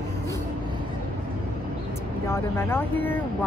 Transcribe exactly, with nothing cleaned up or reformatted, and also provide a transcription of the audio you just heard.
Y'all, the men out here,